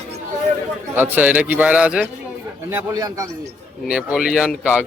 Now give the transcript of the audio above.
আচ্ছা, এটা কি পায়রা আছে? নেপোলিয়ান কাগজি। নেপোলিয়ান।